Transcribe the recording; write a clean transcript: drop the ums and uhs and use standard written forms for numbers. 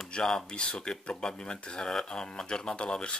Già visto che probabilmente sarà aggiornata la versione.